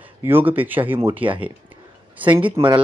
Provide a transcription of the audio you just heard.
योगपेक्षाही मोठी आहे. संगीत मनाला.